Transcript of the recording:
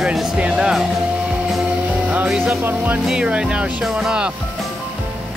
Ready to stand up. Oh, he's up on one knee right now, showing off.